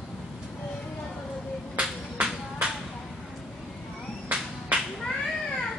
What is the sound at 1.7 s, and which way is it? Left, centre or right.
Music, right.